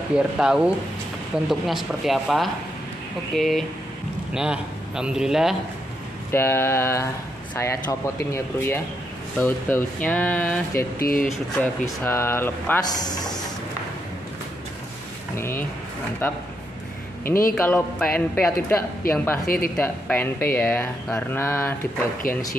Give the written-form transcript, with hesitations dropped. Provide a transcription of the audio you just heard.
Biar tahu bentuknya seperti apa. Oke. Nah, alhamdulillah udah saya copotin ya bro ya baut-bautnya, jadi sudah bisa lepas. Ini mantap. Ini kalau PNP atau tidak, yang pasti tidak PNP ya, karena di bagian sini.